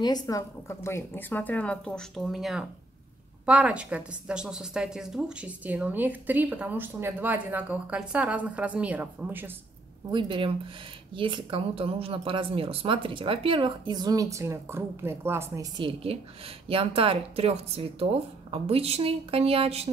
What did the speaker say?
Единственное, как бы, несмотря на то, что у меня парочка, это должно состоять из двух частей, но у меня их три, потому что у меня два одинаковых кольца разных размеров. Мы сейчас выберем, если кому-то нужно по размеру. Смотрите, во-первых, изумительные, крупные, классные серьги. Янтарь трех цветов, обычный, коньячный.